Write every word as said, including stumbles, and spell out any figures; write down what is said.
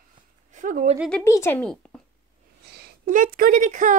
We'll go to the beach, I mean. Let's go to the car.